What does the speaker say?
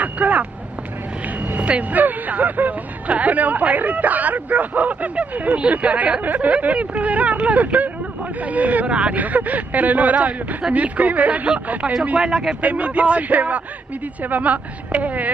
Eccola! Sempre in ritardo. Cioè, qualcuno è un po' in ritardo. Mia amica, ragazzi, non so neanche rimproverarla perché per una volta io ero in orario. Era in orario. Cioè, cosa dico? Cosa dico? Faccio quella che per una volta mi diceva ma.